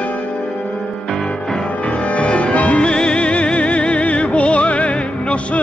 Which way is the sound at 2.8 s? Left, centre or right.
Left.